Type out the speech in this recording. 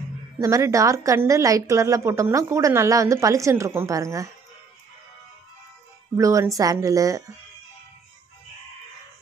இந்த மாதிரி dark and light கலரில் போட்டோம்னா கூட நல்லா வந்து பளிச்சுன்னு இருக்கும் பாருங்கள். Blue and sandal.